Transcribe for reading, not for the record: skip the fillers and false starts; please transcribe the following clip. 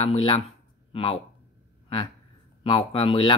15 1 1 15.